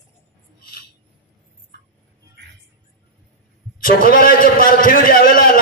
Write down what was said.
चोखोबरायचं पार्थिव ज्या वेळेला.